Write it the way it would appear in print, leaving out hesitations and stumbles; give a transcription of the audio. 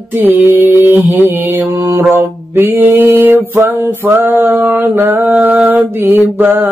Rabbi fanfa'na bi